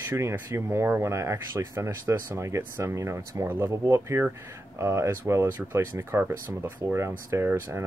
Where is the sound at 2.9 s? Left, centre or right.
Right.